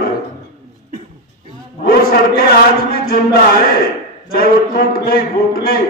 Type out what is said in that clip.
वो सड़कें आज भी जिंदा है, चाहे वो टूट गई फूट गई।